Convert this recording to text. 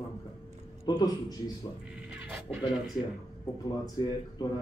Toto sú čísla v operáciách populácie, ktorá